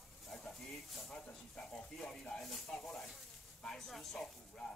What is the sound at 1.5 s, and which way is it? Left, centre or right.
Speech, centre.